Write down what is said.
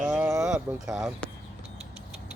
ดเบิ่งขามัน